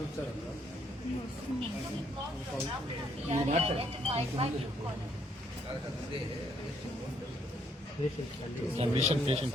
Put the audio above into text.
Condition patient.